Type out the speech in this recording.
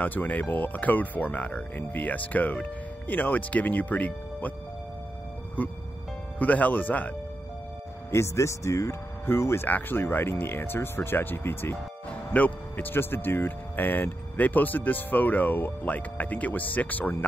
How to enable a code formatter in VS Code. You know, it's giving you pretty, what? Who the hell is that? Is this dude who is actually writing the answers for ChatGPT? Nope, it's just a dude, and they posted this photo, like, I think it was 6 or